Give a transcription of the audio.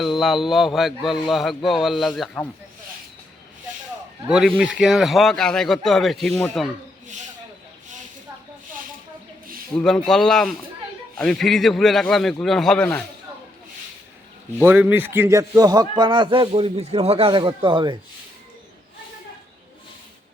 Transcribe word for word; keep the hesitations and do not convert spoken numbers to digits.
আল্লাহ, আল্লাহু আকবার, আল্লাহু আকবার, আল্লাহ হাম। গরিব মিসকিনের হক আদায় করতে হবে ঠিক মতন। কুরবান করলাম, আমি ফ্রিজে ফুলে রাখলাম, এই কুরবান হবে না। গরিব মিসকিন যত হক পান আছে, গরিব মিসকিন হক আদায় করতে হবে।